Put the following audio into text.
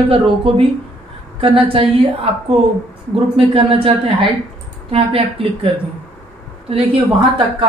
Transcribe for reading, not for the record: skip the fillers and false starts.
रो को भी करना चाहिए, आपको ग्रुप में करना चाहते हैं हाइड, तो यहाँ पे आप क्लिक कर दें तो देखिए वहाँ तक का।